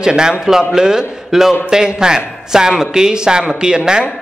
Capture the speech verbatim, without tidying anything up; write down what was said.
ចំណាំធ្លាប់លើលោកទេថា សាមគ្គីសាមគ្គីណាំង។